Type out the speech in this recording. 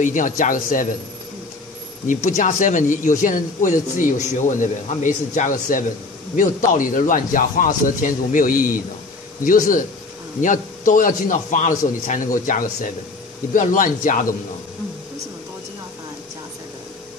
一定要加个 seven。你不加 seven，你有些人为了自己有学问，对不对？他没事加个 seven，没有道理的乱加，画蛇添足没有意义的。你就是你要都要进到发的时候，你才能够加个 seven，你不要乱加，懂不懂？为什么都进到发加 seven？